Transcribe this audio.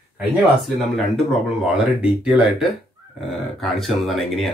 കഴിഞ്ഞ ക്ലാസ്സിൽ നമ്മൾ രണ്ട് പ്രോബ്ലം വളരെ ഡീറ്റെയിൽ ആയിട്ട് കാണിച്ചു തന്നതാണ് എങ്ങനെയാണ്.